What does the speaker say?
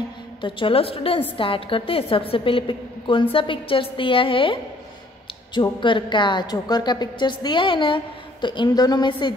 तो चलो student start करते हैं। सबसे पहले कौन सा पिक्चर्स दिया है? जोकर का। जोकर का पिक्चर्स दिया है ना, तो इन दोनों में से।